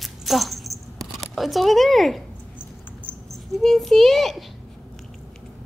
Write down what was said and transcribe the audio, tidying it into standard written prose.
Go. Oh, it's over there. You didn't see it?